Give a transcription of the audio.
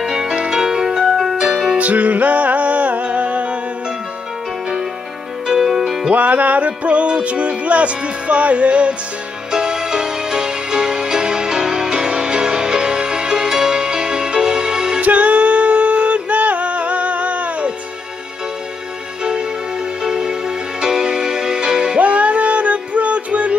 Tonight, why not approach with less defiance? Tonight, why not approach with